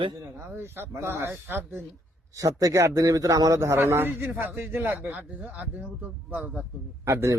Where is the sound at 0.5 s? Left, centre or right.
Right.